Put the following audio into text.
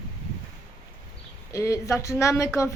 Zaczynamy.